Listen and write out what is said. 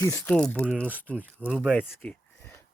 Ті стовбури ростуть, грубецькі.